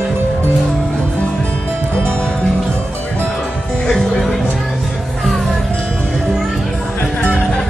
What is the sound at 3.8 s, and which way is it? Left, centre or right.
Music, centre.